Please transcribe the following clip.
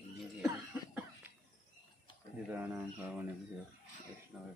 पतितानां पावनेभ्यो वैष्णव।